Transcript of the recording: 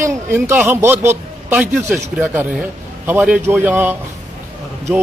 इनका हम बहुत बहुत तहे दिल से शुक्रिया कर रहे हैं। हमारे जो यहाँ जो।